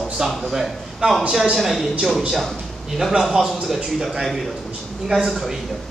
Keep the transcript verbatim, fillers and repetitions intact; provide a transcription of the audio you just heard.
上，对不对？那我们现在先来研究一下，你能不能画出这个 G 的概率的图形？应该是可以的。